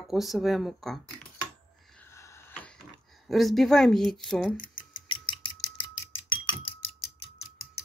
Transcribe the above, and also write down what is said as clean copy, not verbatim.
Кокосовая мука. Разбиваем яйцо.